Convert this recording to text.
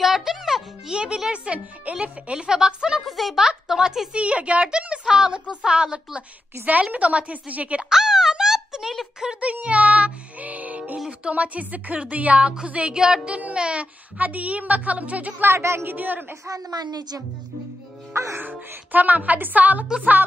Gördün mü? Yiyebilirsin. Elif'e baksana Kuzey, bak domatesi yiyor, gördün mü? Sağlıklı sağlıklı. Güzel mi domatesli şeker? Aa, ne yaptın Elif, kırdın ya. Elif domatesi kırdı ya. Kuzey gördün mü? Hadi yiyin bakalım çocuklar, ben gidiyorum. Efendim anneciğim. Ah, tamam hadi sağlıklı sağlıklı.